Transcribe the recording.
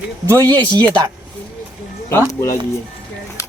જોઈએ છીએ તાર. હા? બોલાવી જોઈએ.